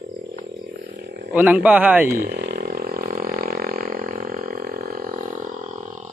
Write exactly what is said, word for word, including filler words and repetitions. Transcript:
Unang bahay.